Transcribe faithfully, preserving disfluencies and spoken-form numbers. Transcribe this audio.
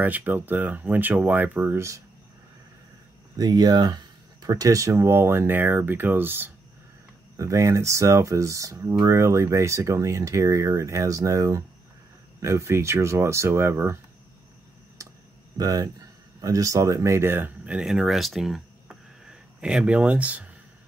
Scratch built the windshield wipers, the uh, partition wall in there, because the van itself is really basic on the interior. It has no no features whatsoever. But I just thought it made a, an interesting ambulance.